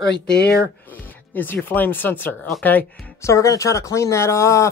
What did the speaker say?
Right there is your flame sensor, okay? So we're going to try to clean that off.